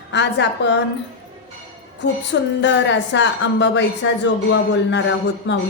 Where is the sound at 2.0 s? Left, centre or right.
Left.